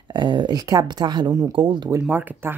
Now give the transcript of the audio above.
ال cap بتاعها لونه gold وال mark بتاعها.